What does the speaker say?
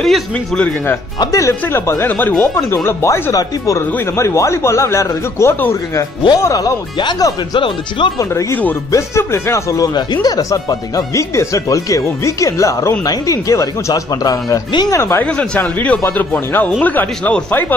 பெரிய swimming pool இருக்குங்க. அப்படியே லெஃப்ட் சைடுல பாத்தீங்கன்னா இந்த மாதிரி ஓபன் கிரவுண்ட்ல பாய்ஸோட அட்டி போடுறதுக்கும் இந்த மாதிரி வாலிபால்லாம் விளையாடுறதுக்கு கோர்ட்டும் இருக்குங்க. ஓவராலா உங்க கேங் ஆஃப் ஃப்ரெண்ட்ஸோட வந்து சில் அவுட் பண்றதுக்கு இது ஒரு பெஸ்ட் பிளேஸ் நான் சொல்லுவாங்க. இந்த ரெசார்ட் பாத்தீங்கன்னா வீக் டேஸ்ல 12K வீக்கெண்ட்ல அரௌண்ட் 19K வரைக்கும் சார்ஜ் பண்றாங்க. நீங்க நம்ம ஐகர்சன் சேனல் வீடியோ பார்த்துட்டு போனீங்கன்னா உங்களுக்கு அடிஷனலா ஒரு 5%